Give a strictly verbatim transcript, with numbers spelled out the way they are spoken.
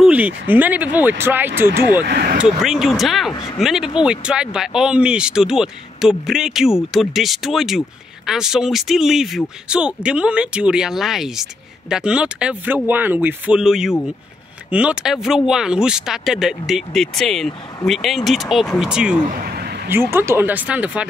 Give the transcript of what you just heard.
Truly, many people will try to do what? To bring you down. Many people will try by all means to do what? To break you, to destroy you. And some will still leave you. So the moment you realized that not everyone will follow you, not everyone who started the, the, the thing will end it up with you, you come to understand the fact.